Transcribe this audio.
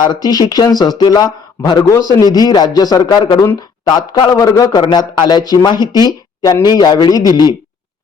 सारथी शिक्षण संस्थेला भरघोस निधी राज्य सरकारकडून तात्काळ वर्ग करण्यात आल्याची माहिती त्यांनी यावेळी दिली.